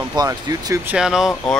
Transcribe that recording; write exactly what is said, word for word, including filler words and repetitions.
Ponics YouTube channel or